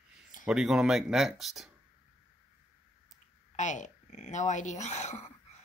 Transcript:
What are you going to make next? I no idea.